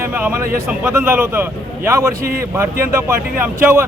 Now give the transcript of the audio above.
आम्हाला यश संपादन झालं होतं. यावर्षी भारतीय जनता पार्टीने आमच्यावर.